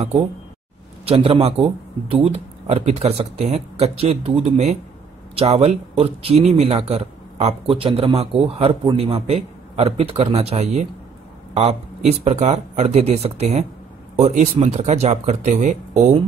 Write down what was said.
को चंद्रमा को दूध अर्पित कर सकते हैं। कच्चे दूध में चावल और चीनी मिलाकर आपको चंद्रमा को हर पूर्णिमा पे अर्पित करना चाहिए। आप इस प्रकार अर्घ्य दे सकते हैं और इस मंत्र का जाप करते हुए ओम।